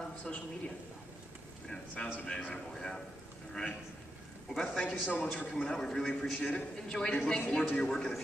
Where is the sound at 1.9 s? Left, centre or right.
Centre.